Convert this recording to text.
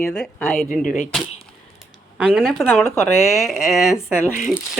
1000 രൂപയ്ക്ക്. അങ്ങനെ ഇപ്പോൾ നമ്മൾ കുറേ സെലക്ഷൻ.